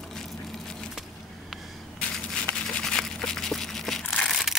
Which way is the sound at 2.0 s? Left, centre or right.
Centre.